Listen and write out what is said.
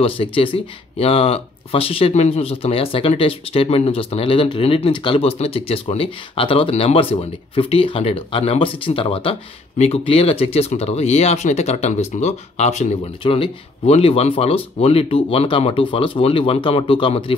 Check చేసి first statement నుంచి వస్తున్నాయా, సెకండ్ స్టేట్మెంట్ నుంచి వస్తున్నాయా, లేదంటే రెండింటి నుంచి కలిపి వస్తున్నాయా చెక్ చేసుకోండి. ఆ తర్వాత నెంబర్స్ ఇవ్వండి, 50, 100. ఆ నెంబర్స్ ఇచ్చిన తర్వాత మీకు క్లియర్గా చెక్ చేసుకున్న తర్వాత ఏ ఆప్షన్ అయితే కరెక్ట్ అనిపిస్తుందో ఆప్షన్ ఇవ్వండి. చూడండి, only 1 follows, only 2, 1, 2 follows, only 1, 2, 3.